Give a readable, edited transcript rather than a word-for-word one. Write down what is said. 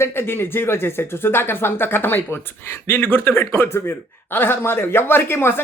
అంటే దీన్ని జీరో చేసేయచ్చు, సుధాకర్ స్వామితో ఖతమైపోవచ్చు. దీన్ని గుర్తుపెట్టుకోవచ్చు మీరు. హరహర్ మహాదేవ్. ఎవరికి మోసం.